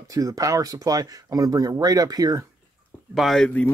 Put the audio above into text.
To the power supply. I'm going to bring it right up here by the